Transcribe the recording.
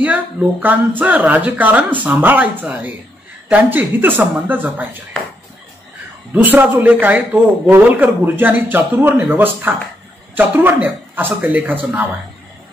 लोकांचं राजकारण सांभाळायचं आहे, त्यांचे हितसंबंध जपायचे आहे. दुसरा जो लेख आहे तो गोळवलकर गुरुजी आणि चातुर्वर्ण्य व्यवस्था, चातुर्वर्ण्य असं त्या लेखाचं नाव आहे.